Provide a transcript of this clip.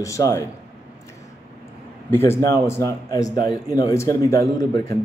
Side. Because now it's not as, you know, it's going to be diluted, but it can.